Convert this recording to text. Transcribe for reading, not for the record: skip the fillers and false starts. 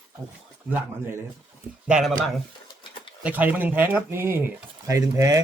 โอ้ลากมาเหนื่อยเลยครับได้อะไรมาบ้างนะ ได้ไข่มาหนึ่งแผงครับนี่ไข่หนึ่งแผง